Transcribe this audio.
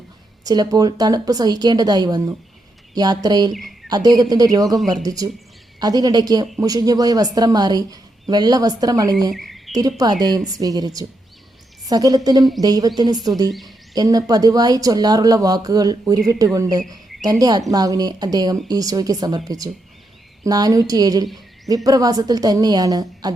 ചിലപ്പോൾ തണുപ്പ് സഹിക്കേണ്ടതായി വന്നു. യാത്രയിൽ അദ്ദേഹത്തിന്റെ രോഗം വർദ്ധിച്ചു. അതിനിടയ്ക്ക് മുഷിഞ്ഞുപോയ വസ്ത്രം മാറി വെള്ള വസ്ത്രമണിഞ്ഞ് തിരുപ്പാതയും സ്വീകരിച്ചു. സകലത്തിലും ദൈവത്തിന് സ്തുതി എന്ന് പതിവായി ചൊല്ലാറുള്ള വാക്കുകൾ ഉരുവിട്ടുകൊണ്ട് തന്റെ ആത്മാവിനെ അദ്ദേഹം ഈശോയ്ക്ക് സമർപ്പിച്ചു. 407 വിപ്രവാസത്തിൽ തന്നെയാണ്.